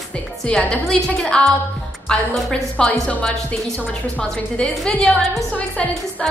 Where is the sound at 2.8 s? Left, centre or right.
Centre.